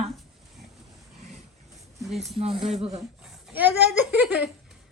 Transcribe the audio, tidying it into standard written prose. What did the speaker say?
This না যাইব গা।